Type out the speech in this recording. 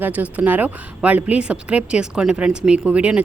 చూస్తున్నారో వాళ్ళు please subscribe చేసుకోండి ఫ్రెండ్స్. మీకు వీడియో.